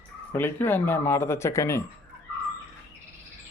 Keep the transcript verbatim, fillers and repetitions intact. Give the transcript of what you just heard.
വിളിക്കൂ എന്നെ മാടത്തച്ചക്കനി.